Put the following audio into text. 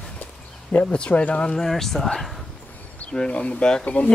Yep, it's right on there, so. Right on the back of them?